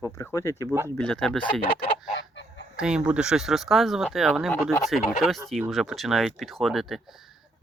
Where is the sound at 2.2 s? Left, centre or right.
Left.